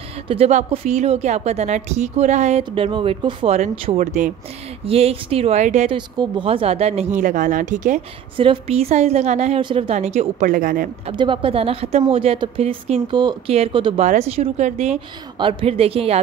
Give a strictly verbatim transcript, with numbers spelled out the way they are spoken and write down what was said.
तो जब आपको फ़ील हो कि आपका दाना ठीक हो रहा है तो डर्मोवेट को फ़ौरन छोड़ दें। ये एक स्टीरॉयड है तो इसको बहुत ज़्यादा नहीं लगाना, ठीक है। सिर्फ पी साइज़ लगाना है और सिर्फ दाने के ऊपर लगाना है। अब जब आपका दाना ख़त्म हो जाए तो फिर स्किन को केयर को दोबारा से शुरू कर दें और फिर देखें।